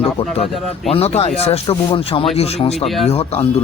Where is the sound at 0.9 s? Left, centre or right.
Left.